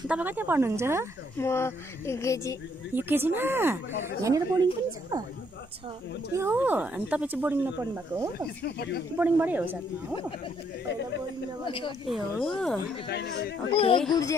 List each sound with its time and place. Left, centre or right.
0.1 s speech: centre
1.4 s speech: centre
2.9 s speech: centre
6.3 s speech: centre
8.6 s speech: left
9.2 s speech: centre
11.6 s speech: centre
12.1 s speech: centre
13.0 s speech: left
13.7 s speech: left